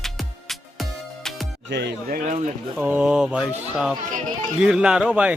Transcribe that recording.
જય. ઓ ભાઈ સાહેબ, ગિરનાર હો ભાઈ.